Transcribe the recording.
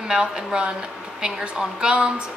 Mouth and run the fingers on gums.